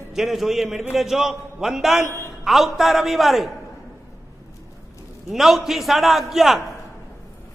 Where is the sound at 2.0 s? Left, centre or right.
Left.